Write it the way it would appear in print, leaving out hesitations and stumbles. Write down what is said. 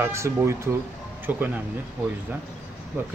Saksı boyutu çok önemli o yüzden. Bakın.